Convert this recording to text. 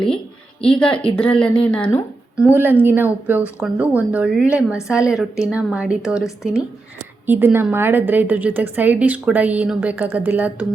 ಈಗ ಇದರಲ್ಲೇ ನಾನು ಮೂಲಂಗಿನ ಉಪಯೋಗಿಸ್ಕೊಂಡು ಒಂದೊಳ್ಳೆ ಮಸಾಲೆ ರೊಟ್ಟಿನ ಮಾಡಿ ತೋರಿಸ್ತೀನಿ. ಇದನ್ನು ಮಾಡಿದ್ರೆ ಇದ್ರ ಜೊತೆಗೆ ಸೈಡ್ ಡಿಶ್ ಕೂಡ ಏನೂ ಬೇಕಾಗೋದಿಲ್ಲ. ತುಂಬ.